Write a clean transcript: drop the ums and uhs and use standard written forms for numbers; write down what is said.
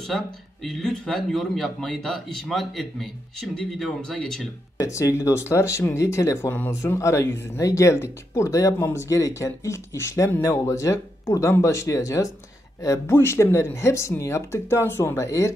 Lütfen yorum yapmayı da ihmal etmeyin. Şimdi videomuza geçelim. Evet sevgili dostlar, şimdi telefonumuzun arayüzüne geldik. Burada yapmamız gereken ilk işlem ne olacak? Buradan başlayacağız. Bu işlemlerin hepsini yaptıktan sonra eğer